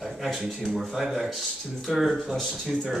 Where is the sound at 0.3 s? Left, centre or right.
Centre.